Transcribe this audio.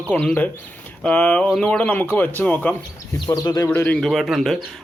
ഉണ്ട്. ഒന്നുകൂടെ നമുക്ക് വെച്ച് നോക്കാം. ഇപ്പുറത്തത് ഇവിടെ ഒരു ഇൻക്യുബേറ്റർ ഉണ്ട്.